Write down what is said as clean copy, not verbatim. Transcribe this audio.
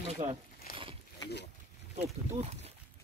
Назад. Тобто тут.